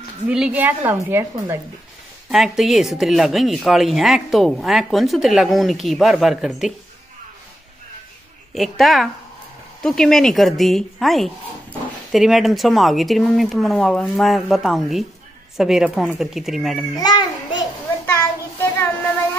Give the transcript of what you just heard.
बिल्ली की आंख लाऊं थी, आंख कौन लगदी? आंख तो ये सुथरी लगेंगी, काली है आंख तो, आंख कौन सुथरी लगूं उनकी, बार बार कर दी। एकता, तू किमें नहीं कर दी? हाय, तेरी मैडम छमा होगी, तेरी मम्मी पे मनवावा, मैं बताऊंगी सवेरा फोन करके तेरी मैडम ने। बताऊंगी तेरा।